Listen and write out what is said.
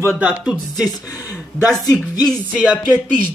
Вода тут здесь достиг, видите, я 5000.